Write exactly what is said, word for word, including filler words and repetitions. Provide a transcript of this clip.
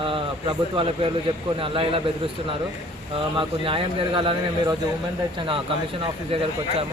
ప్రభుత్వాల పేర్లు చెప్పుకొని అలా ఇలా బెదిరిస్తున్నారు. ఆ, మాకు న్యాయం జరగాలని మేము ఈరోజు Women Rights and Commission office దగ్గరకు వచ్చాము.